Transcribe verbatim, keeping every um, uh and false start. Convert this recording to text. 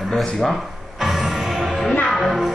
E dove si va? Napoli.